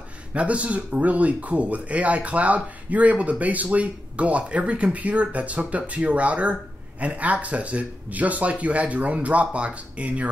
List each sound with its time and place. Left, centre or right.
0.3 s speech: right